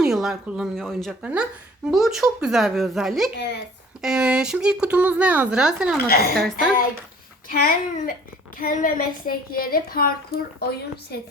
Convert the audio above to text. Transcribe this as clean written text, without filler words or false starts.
Yıllar kullanılıyor oyuncaklarına. Bu çok güzel bir özellik. Evet. Şimdi ilk kutumuz ne Azra? Sen anlat istersen. Ken ve meslekleri parkur oyun seti.